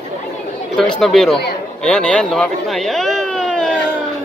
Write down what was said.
Itong isnabero. Ayan, ayan, lumapit na. Ayan.